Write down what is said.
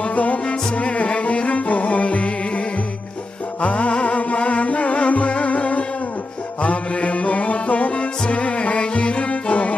Seyir polik. Aman aman, abrelo seyir.